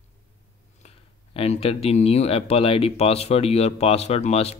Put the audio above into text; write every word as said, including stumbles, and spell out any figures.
Enter the new Apple I D password. Your password must